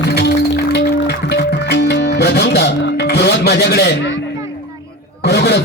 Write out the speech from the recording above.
प्रथमतः सुरुवात माझ्याकडे आहे. खरोखरच.